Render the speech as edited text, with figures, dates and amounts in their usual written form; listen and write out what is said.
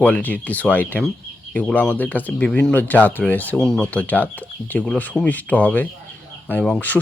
কোয়ালিটির কিছু আইটেম। এগুলো আমাদের কাছে বিভিন্ন জাত রয়েছে, উন্নত জাত, যেগুলো সুমিষ্ট হবে এবং।